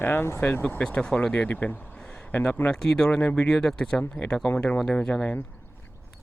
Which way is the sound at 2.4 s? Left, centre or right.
Centre.